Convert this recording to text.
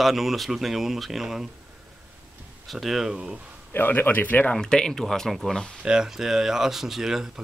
Starten af ugen og slutningen af ugen måske nogle gange. Så det er jo. Ja, og det er flere gange om dagen, du har sådan nogle kunder. Ja, jeg har også sådan cirka et par.